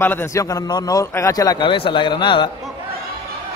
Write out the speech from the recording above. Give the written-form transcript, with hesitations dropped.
La atención que no agacha la cabeza la granada.